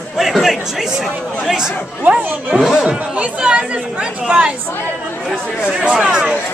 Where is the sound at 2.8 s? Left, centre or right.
Right.